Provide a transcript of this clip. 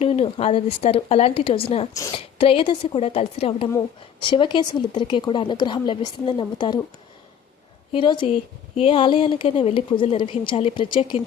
విష్ణువును ఆరాధిస్తారు. అలాంటి రోజున త్రయోదశి కూడా కలిసి రావడము శివకేశవులిద్దరికీ కూడా అనుగ్రహం లభిస్తుందని నమ్ముతారు. ఈరోజు ఏ ఆలయానికైనా వెళ్ళి పూజలు నిర్వహించాలి. ప్రత్యేకించి.